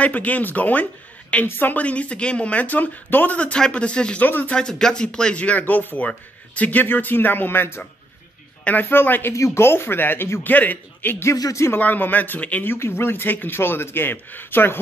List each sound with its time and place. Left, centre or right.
0.0 s speech: left
4.2 s speech: left
4.6 s a man's voice: centre; by 9.3 s left
9.3 s a man's voice: left
11.3 s speech: left
11.8 s speech: left
12.7 s a man's voice: left